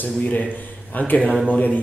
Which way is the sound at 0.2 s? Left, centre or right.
Left.